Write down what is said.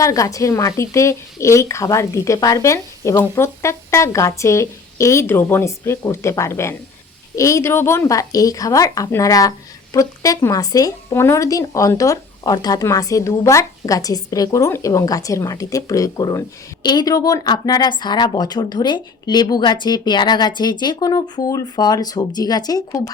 গাছের মাটিতে এই খাবার দিতে পারবেন এবং প্রত্যেকটা গাছে এই দ্রবণ স্প্রে করতে পারবেন। এই দ্রবণ বা এই খাবার আপনারা প্রত্যেক মাসে 15 দিন অন্তর, অর্থাৎ মাসে দুবার গাছে স্প্রে করুন এবং গাছের মাটিতে প্রয়োগ করুন। এই দ্রবণ আপনারা সারা বছর ধরে লেবু গাছে, পেয়ারা গাছে, যে কোনো ফুল, ফল, সবজি গাছে খুব